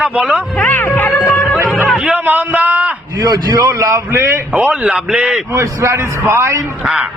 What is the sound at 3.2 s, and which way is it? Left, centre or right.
Speech, right.